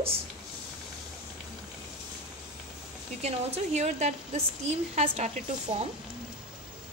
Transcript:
You can also hear that the steam has started to form.